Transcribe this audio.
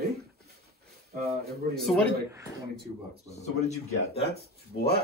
Everybody so what did like 22 bucks. So what did you get? That's what?